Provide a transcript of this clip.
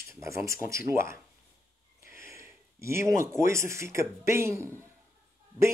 Nós vamos continuar. E uma coisa fica bem, bem.